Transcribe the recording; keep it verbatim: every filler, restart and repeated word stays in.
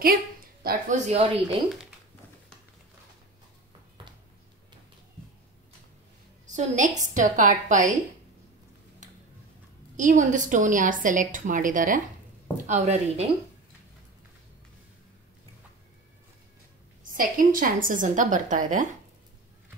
Okay, that was your reading. So next card pile, ಈ ಒಂದು stone ಯಾರು select ಮಾಡಿದ್ದಾರೆ ಅವರ reading. Second chances ಅಂತ ಬರ್ತಾ ಇದೆ.